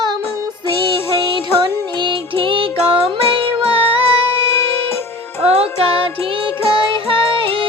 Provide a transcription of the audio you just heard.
มึงสิให้ทนอีกทีก็ไม่ไหว โอกาสที่เคยให้